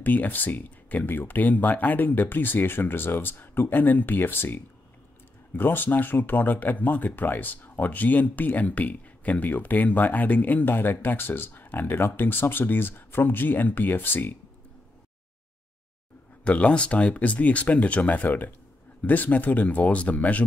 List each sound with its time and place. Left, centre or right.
0.0 s speech: left
16.4 s speech: left